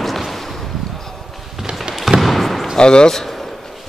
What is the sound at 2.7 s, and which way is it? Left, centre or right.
Speech, left.